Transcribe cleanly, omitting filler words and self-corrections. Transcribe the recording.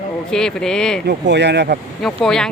โอเคพอดี ยกโป้อย่างเดียวครับ ยกโปอย่าง